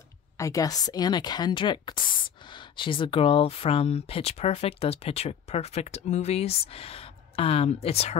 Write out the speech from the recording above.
I guess Anna Kendrick's. She's a girl from Pitch Perfect, those Pitch Perfect movies. It's her.